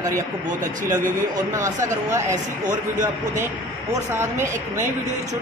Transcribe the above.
आपको बहुत अच्छी लगेगी और मैं आशा करूंगा ऐसी और वीडियो आपको दें और साथ में एक नई वीडियो।